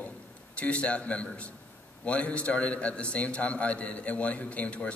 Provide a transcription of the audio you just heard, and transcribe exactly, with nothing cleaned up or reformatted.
Two staff members, one who started at the same time I did and one who came towards